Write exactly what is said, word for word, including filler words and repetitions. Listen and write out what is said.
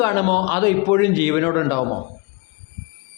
കാണുമോ അതോ ഇപ്പോഴും ജീവനോടുണ്ടാവുമോ?